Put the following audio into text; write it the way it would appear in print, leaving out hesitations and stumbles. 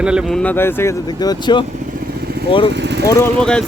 Finally Munna দা এসে গেছে, দেখতে পাচ্ছ। ওর অল্প গাইস।